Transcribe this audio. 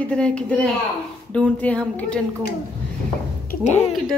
किधर है, किधर है? ढूंढते हैं हम किटन को। वो किटन।